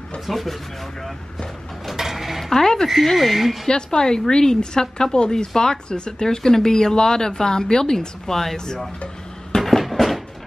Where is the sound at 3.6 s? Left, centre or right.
Centre.